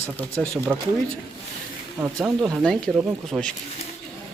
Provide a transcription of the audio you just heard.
Це все бракується. А це гарненькі робимо кусочки.